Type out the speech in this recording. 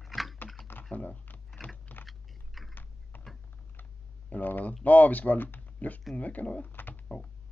Sådan der. Eller hvad? Nå, vi skal bare løfte den væk, eller hvad? Oh.